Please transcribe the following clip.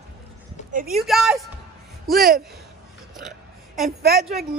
If you guys live in Frederick,